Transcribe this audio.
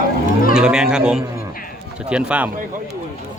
นี่ก็แม่นครับผม เสถียรฟาร์ม